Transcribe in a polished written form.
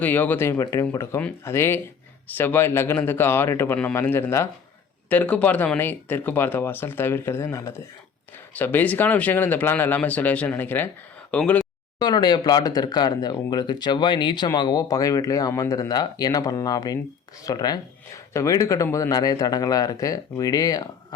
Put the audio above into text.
யோகத்தையும் வெற்றியும் கொடுக்கும். அதே செவ்வாய் லக்னத்துக்கு 6, 8, 12 மறைஞ்சிருந்தால் தெற்கு பார்த்த மனை, தெற்கு பார்த்த வாசல் தவிர்க்கிறது நல்லது. ஸோ பேசிக்கான விஷயங்கள் இந்த பிளான் எல்லாமே சொல்லியாச்சுன்னு நினைக்கிறேன். உங்களுக்கு உங்களுடைய பிளாட்டு தெற்காக இருந்து உங்களுக்கு செவ்வாய் நீச்சமாகவோ பகை வீட்டிலேயோ அமர்ந்திருந்தால் என்ன பண்ணலாம் அப்படின்னு சொல்கிறேன். ஸோ வீடு கட்டும்போது நிறைய தடங்களாக இருக்குது. வீடே.